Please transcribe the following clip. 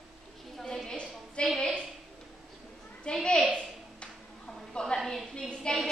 David? David? David! Come on, you've got to let me in, please. David!